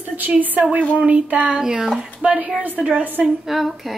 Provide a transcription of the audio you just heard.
The cheese, so we won't eat that. Yeah. But here's the dressing. Oh, okay.